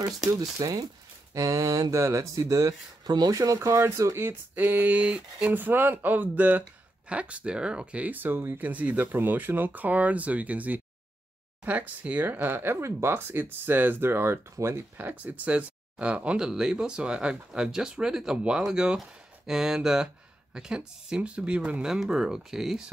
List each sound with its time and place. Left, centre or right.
0.3 s speech: right
1.3 s speech: right
3.5 s speech: right
4.2 s speech: right
8.6 s speech: right
12.4 s speech: right
15.0 s speech: right; by 22.8 s centre